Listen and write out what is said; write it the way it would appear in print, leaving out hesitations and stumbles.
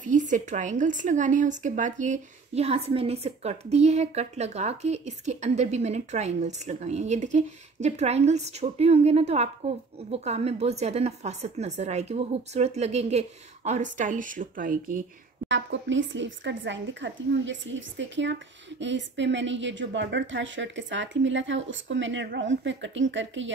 We से triangles लगाने हैं। उसके बाद ये यहाँ से मैंने इसे कट दिए है, कट लगा के इसके अंदर भी मैंने ट्रायंगल्स लगाए हैं। ये देखें, जब ट्रायंगल्स छोटे होंगे ना तो आपको वो काम में बहुत ज़्यादा नफासत नज़र आएगी, वो खूबसूरत लगेंगे और स्टाइलिश लुक आएगी। मैं आपको अपनी स्लीव्स का डिज़ाइन दिखाती हूँ। ये स्लीव्स देखें आप, इस पे मैंने ये जो बॉर्डर था शर्ट के साथ ही मिला था, उसको मैंने राउंड में कटिंग करके।